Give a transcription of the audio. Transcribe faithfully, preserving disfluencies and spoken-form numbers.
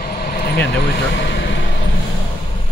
Again, they always